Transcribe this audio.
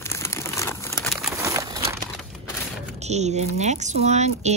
Okay, the next one